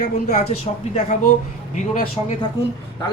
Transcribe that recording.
পর্যন্ত আছে সবই দেখাবো, ভিডিওটার সঙ্গে থাকুন। তাহলে।